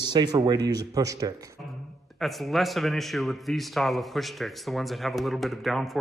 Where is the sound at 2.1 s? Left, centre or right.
Centre.